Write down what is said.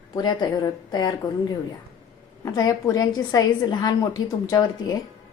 पुऱ्या तयार तयार करून घेऊया. आता ह्या पुऱ्यांची साईज लहान मोठी तुमच्यावरती आहे.